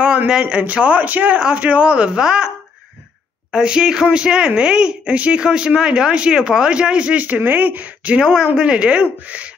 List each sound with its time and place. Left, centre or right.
0.3 s speech: right
3.5 s speech: centre
8.2 s speech: centre